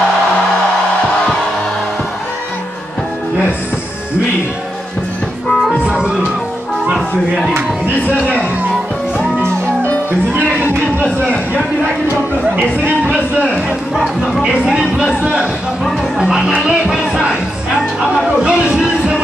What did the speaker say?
Yes. Oui. It's happening. Ça se réalise. Is it there? Is the miracle taking place there? Il y a un miracle qui prend place. It's taking place there. It's taking place there. On my left hand side. À ma gauche. God is healing.